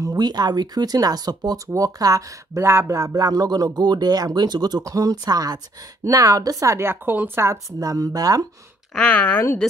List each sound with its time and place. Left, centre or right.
0.0 s speech: right
2.6 s speech: right
7.4 s speech: right
8.9 s speech: centre